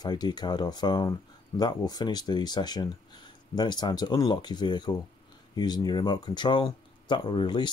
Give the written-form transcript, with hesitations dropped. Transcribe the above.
RFID card or phone. That will finish the session. And then it's time to unlock your vehicle using your remote control. That will release